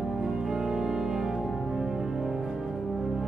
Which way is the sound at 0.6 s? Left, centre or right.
Centre.